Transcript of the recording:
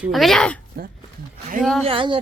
આગળ જા. અહીંયા.